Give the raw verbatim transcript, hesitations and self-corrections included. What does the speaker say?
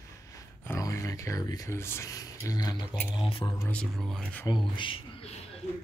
I don't even care because she's gonna end up alone for the rest of her life. Holy shit.